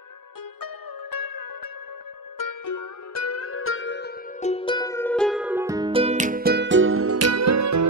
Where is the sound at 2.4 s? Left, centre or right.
Left.